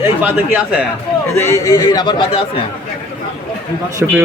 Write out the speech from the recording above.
এই বাদে কি আছে? এই যে এই রাবার বাদে আছে। সুপ্রিয়।